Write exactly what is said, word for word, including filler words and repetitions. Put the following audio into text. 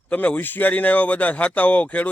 તમે હોશિયારીના એવા બધા થતા હો ખેડૂત.